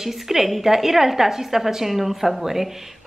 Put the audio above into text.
Ci scredita, in realtà ci sta facendo un favore.